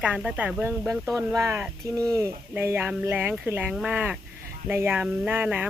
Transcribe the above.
การตั้งแต่เบื้องต้นว่าที่นี่ในยามแล้งคือแล้งมาก ในยามหน้าน้ำ